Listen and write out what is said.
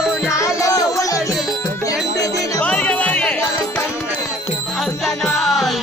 நாளைய உலகில் என்று தினமும் அந்த நாள்.